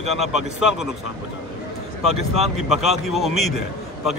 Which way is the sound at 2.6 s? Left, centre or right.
Centre.